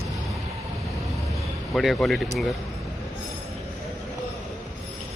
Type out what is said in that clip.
बढ़िया quality finger.